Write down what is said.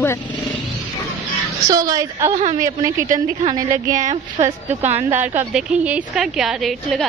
है। So guys अब हमें अपने किटन दिखाने लगे हैं फर्स्ट दुकानदार को। अब देखें ये इसका क्या रेट लगा।